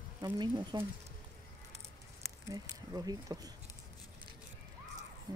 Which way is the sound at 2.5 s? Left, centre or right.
Centre.